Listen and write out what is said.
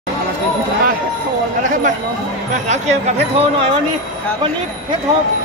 อะไรครับมา หลังเกมกับเพชรโทหน่อยวันนี้เพชรโท